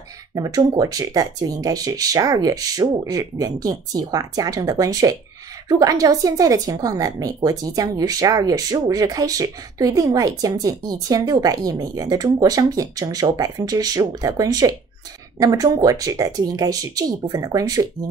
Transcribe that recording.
那么中国指的就应该是12月15日原定计划加征的关税。如果按照现在的情况呢，美国即将于12月15日开始对另外将近1600亿美元的中国商品征收15%的关税。那么中国指的就应该是这一部分的关税应。